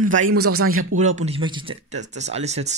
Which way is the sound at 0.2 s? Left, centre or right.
Right.